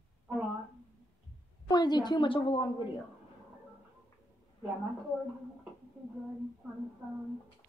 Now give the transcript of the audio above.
A lot. I don't want to do too much of a long video. Yeah, my storage isn't too good on the phone.